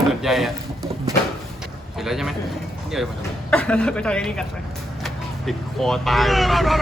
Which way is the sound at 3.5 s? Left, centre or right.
Centre.